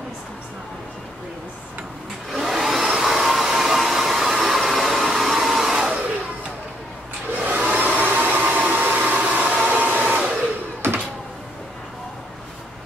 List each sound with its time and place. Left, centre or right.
2.3 s hair dryer: centre
7.3 s a sound: right
7.7 s hair dryer: right
9.4 s hair dryer: centre
9.7 s hair dryer: right
9.9 s hair dryer: right
10.8 s a sound: right